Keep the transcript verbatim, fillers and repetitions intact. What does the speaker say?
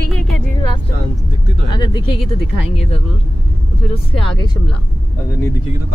ये क्या जी रास्ते में? दिखती तो है, अगर दिखेगी तो दिखाएंगे जरूर, तो फिर उससे आगे शिमला। अगर नहीं दिखेगी तो।